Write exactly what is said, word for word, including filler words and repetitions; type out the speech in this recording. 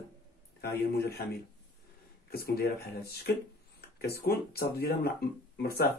ها هي الموجه الحاملة كتكون دايرة بحال هذا الشكل، كتكون التردد ديالها مرتفع.